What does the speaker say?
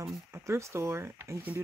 a thrift store, and you can do